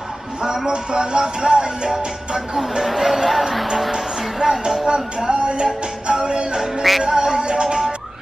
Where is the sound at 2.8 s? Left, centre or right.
Centre.